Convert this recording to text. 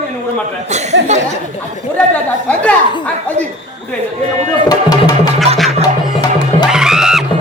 என்ன விட மாட்டேன். ஒரே அடி. அடி. விடு, என்ன விடு.